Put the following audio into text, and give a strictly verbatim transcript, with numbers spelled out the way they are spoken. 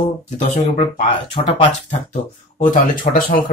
দশমিকের উপরে ছটা পাঁচ থাকতো, ও তাহলে ছটা সংখ্যা।